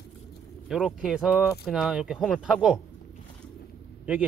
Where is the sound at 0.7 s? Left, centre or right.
Centre.